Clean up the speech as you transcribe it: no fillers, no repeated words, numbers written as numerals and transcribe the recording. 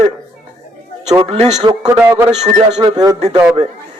40 লক্ষ টাকা করে সুদে আসলে ফেরত দিতে হবে।